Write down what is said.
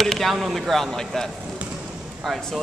Put it down on the ground like that. All right, so.